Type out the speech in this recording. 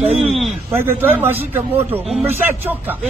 By the time ashike moto umeshachoka.